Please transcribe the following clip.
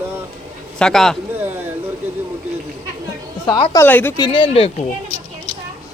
ಸಾಕಾ? 2.5 KG, 3 KG. ಸಾಕಲ್ಲ, ಇದಕ್ಕೆ ಇನ್ನೇನು ಬೇಕು?